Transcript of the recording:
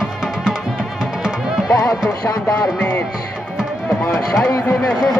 बहुत ही शानदार मैच, तमाशाई भी महसूस।